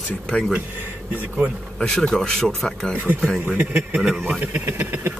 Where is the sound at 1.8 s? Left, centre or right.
Centre.